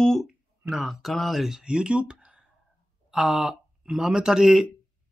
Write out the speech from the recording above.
Na kanále YouTube a máme tady.